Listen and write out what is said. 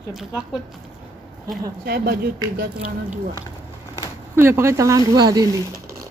Siapa takut? Saya baju 3, celana 2. Udah pakai celana 2 hari ini.